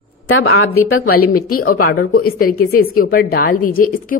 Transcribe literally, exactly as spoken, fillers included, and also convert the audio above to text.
तब आप दीपक वाली मिट्टी और पाउडर को इस तरीके से इसके ऊपर डाल दीजिए। इसके।